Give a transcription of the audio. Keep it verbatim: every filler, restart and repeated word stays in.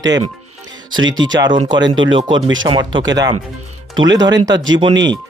স্মৃতিচারণ করেন দলীয় কর্মী সমর্থকেরা, তুলে ধরেন তার জীবনী।